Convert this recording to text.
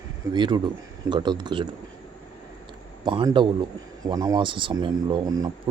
వీరుడు ఘటోత్కచుడు. పాండవులు వనవాస సమయంలో ఉన్నప్పుడు.